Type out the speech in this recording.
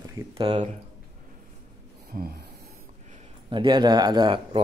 Heater. Nah, dia ada.